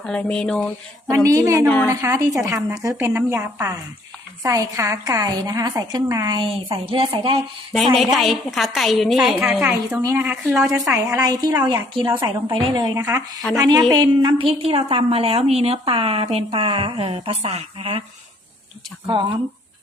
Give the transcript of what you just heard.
อะไรเมนู วันนี้เมนูนะคะที่จะทำนะคือเป็นน้ำยาป่า ใส่ขาไก่นะคะ ใส่เครื่องในใส่เลือดใส่ได้ ไหนไหนไก่ขาไก่อยู่นี่ ใส่ขาไก่อยู่ตรงนี้นะคะ คือเราจะใส่อะไรที่เราอยากกินเราใส่ลงไปได้เลยนะคะ อันนี้เป็นน้ำพริกที่เราตำมาแล้วมีเนื้อปลาเป็นปลาปลาสากนะคะ ของ